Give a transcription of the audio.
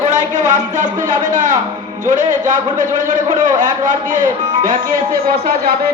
ঘোড়ায় কেউ আস্তে আস্তে যাবে না, জোরে যা ঘুরবে জোরে জোরে ঘোরো, একবার দিয়ে ব্যাকে এসে বসা যাবে।